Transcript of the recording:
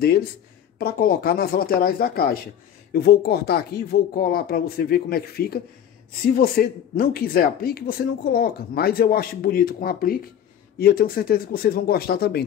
Deles para colocar nas laterais da caixa. Eu vou cortar aqui, vou colar para você ver como é que fica. Se você não quiser aplique, você não coloca. Mas eu acho bonito com aplique e eu tenho certeza que vocês vão gostar também.